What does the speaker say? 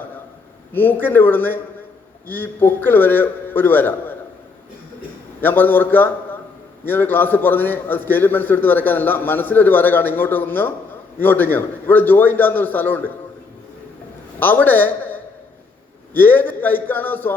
മൂക്കിൻ്റെ ഇവിടുന്ന് ഈ പൊക്കിൾ വരെ ഒരു വര. ഞാൻ പറഞ്ഞു ഓർക്കുക, ഇങ്ങനൊരു ക്ലാസ് പറഞ്ഞ് അത് സ്കെയിലും പെൻസിൽ എടുത്ത് വരയ്ക്കാനല്ല, മനസ്സിലൊരു വര കാണും, ഇങ്ങോട്ട് ഒന്ന് ഇങ്ങോട്ടിങ്ങ്. ഇവിടെ ജോയിൻ്റ് ആകുന്നൊരു സ്ഥലമുണ്ട്. അവിടെ ഏത് കൈക്കാണോ.